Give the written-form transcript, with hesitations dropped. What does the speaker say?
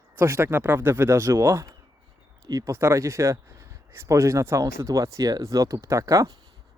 Co się tak naprawdę wydarzyło i postarajcie się spojrzeć na całą sytuację z lotu ptaka.